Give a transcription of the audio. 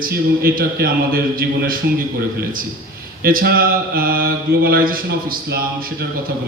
এবং এটাকে আমাদের জীবনের সঙ্গী করে ফেলেছি। এছাড়া গ্লোবালাইজেশন অফ ইসলাম, সেটার কথা।